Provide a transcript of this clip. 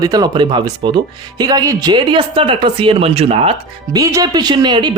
ರೀತಿಯಲ್ಲಿ ನಾವು ಪರಿಭಾವಿಸಬಹುದು. ಹೀಗಾಗಿ ಜೆಡಿಎಸ್ನ doctor CN Manjunath BJP ಚಿಹ್ನೆಯಡಿ.